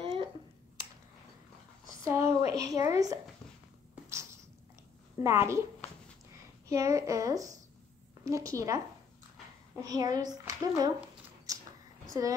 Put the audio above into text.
So here's Maddie. Here is Nikita. And here's Lulu. So they're